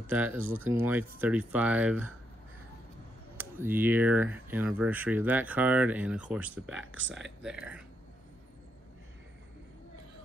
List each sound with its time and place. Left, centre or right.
0.1 s speech: centre
3.3 s speech: centre
6.8 s speech: right
7.4 s speech: centre